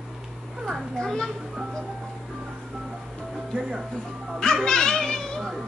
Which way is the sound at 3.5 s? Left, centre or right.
Right.